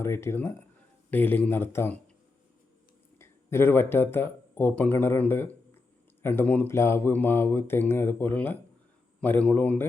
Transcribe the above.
റേറ്റിരുന്ന് dealing നടത്താം. ഇതിലൊരു വറ്റാത്ത ഓപ്പൺ കിണറുണ്ട്. 2-3 പ്ലാവ്, മാവ്, തെങ്ങ് അതുപോലുള്ള മരങ്ങളുമുണ്ട്.